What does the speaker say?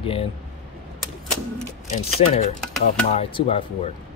Again, and center of my 2x4.